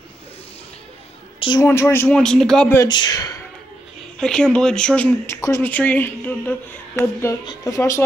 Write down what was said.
Just one choice one's in the garbage. I can't believe the Christmas tree, the first.